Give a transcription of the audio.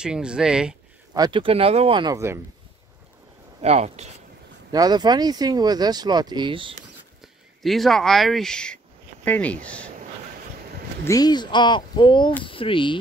There, I took another one of them out. Now the funny thing with this lot is these are Irish pennies. These are all three.